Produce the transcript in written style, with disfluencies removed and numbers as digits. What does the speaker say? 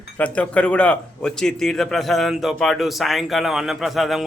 ప్రతి ఒక్కరు కూడా వచ్చి తీర్థప్రసాదంతో పాటు సాయంకాలం అన్నప్రసాదం.